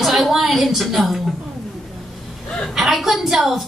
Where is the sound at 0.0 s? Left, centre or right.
Centre.